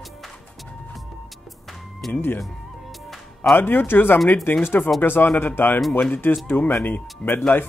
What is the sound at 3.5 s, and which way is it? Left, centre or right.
Speech, left.